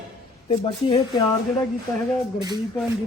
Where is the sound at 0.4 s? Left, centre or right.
Centre.